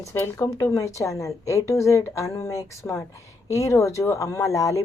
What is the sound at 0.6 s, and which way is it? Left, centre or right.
Speech, left.